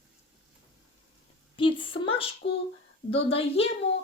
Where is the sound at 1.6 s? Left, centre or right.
Centre.